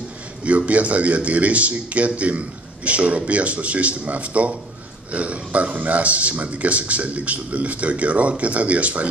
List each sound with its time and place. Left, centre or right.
0.5 s a man's voice: right